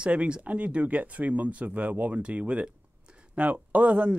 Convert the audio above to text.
Savings, and you do get 3 months of warranty with it. Now, other than